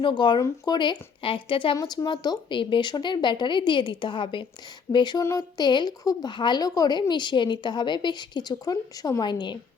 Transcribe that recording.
গরম করে 1 চা চামচ মতো এই বেসনের ব্যাটারে দিয়ে দিতে হবে। বেসন ও তেল খুব ভালো করে মিশিয়ে নিতে হবে বেশ কিছুক্ষণ সময় নিয়ে।